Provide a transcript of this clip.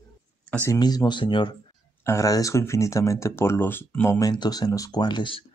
Asimismo, Señor, agradezco infinitamente por los momentos en los cuales